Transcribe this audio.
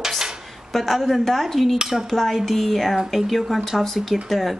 But other than that, you need to apply the egg yolk on top to get the